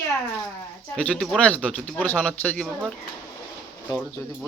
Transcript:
এই চুতি পরে আছে তো, চুতি পরে স্নান হচ্ছে আজকে ব্যাপার। তাহলে চুতি।